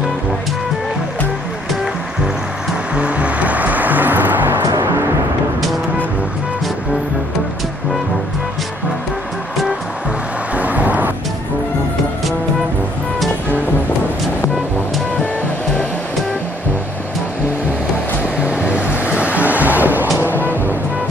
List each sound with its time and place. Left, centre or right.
2.9 s music: right
4.8 s music: right
10.5 s vehicle: right
18.4 s vehicle: right
20.2 s music: right